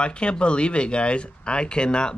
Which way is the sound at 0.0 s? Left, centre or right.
Left.